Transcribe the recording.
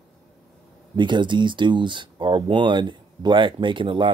Because these dudes are, one, black, making a lot